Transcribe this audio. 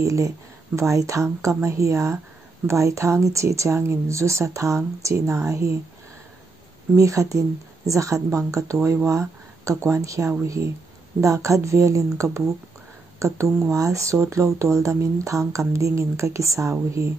Leh vaithang kam ahi a, vaithang i chih chiangin zusa thang chihna ahi. Mi khatin 100 bang ka tawi ua, ka kuankhia uhi. Dak 1 velin ka buk ka tung ua, sawtlou tawldamin thangkam dingin ka kisa uhi.